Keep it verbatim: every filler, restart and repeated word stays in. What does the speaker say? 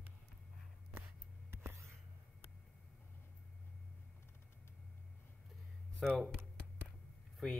So if we